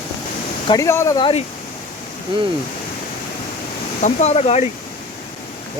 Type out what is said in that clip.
ಕಡಿದಾದ ದಾರಿ, ತಂಪಾದ ಗಾಳಿ.